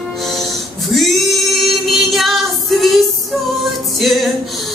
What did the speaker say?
Вы меня свезете.